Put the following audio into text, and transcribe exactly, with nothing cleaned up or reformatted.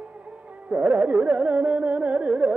(no speech)